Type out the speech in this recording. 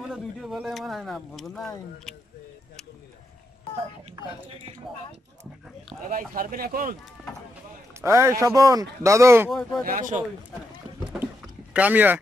এই স্বপন দাদু কামিয়া।